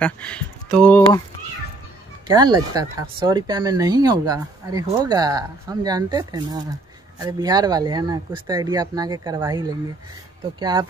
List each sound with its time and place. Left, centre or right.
0.0 s speech: centre
2.2 s speech: centre